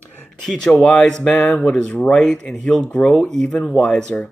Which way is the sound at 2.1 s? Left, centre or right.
Centre.